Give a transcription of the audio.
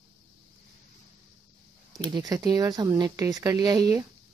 ये देख सकती हैं व्यूअर्स, हमने ट्रेस कर लिया है ये।